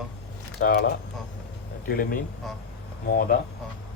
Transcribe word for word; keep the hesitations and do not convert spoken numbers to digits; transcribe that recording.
ചാള, കിളിമീൻ, മോത.